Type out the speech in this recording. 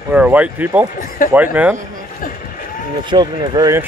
We are white people, white men, and the children are very interested.